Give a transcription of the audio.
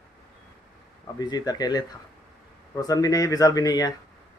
अभिजीत अकेले था, रोशन भी नहीं है, विशाल भी नहीं है।